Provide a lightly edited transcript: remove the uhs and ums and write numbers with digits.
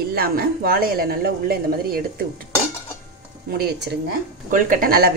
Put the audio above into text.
இல்லாமல் வாழை இலை நல்லா உள்ளே இந்த மாதிரி எடுத்து விட்டுட்டு மூடி வச்சுருங்க. கொழுக்கட்டை நல்லா.